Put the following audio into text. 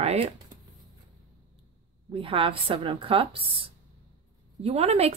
Right? We have Seven of Cups. You want to make